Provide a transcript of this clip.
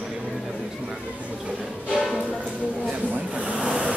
Yeah, mine.